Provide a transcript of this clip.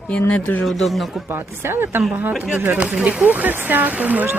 І не дуже удобно купатися, але там багато дуже розвлікухи всякої, можна.